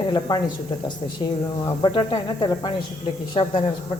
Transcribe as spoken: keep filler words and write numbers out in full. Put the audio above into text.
ह्याला पाणी सुटत असतं. शे बटाटा आहे ना, त्याला पाणी सुटलं की साबुदाण्याला.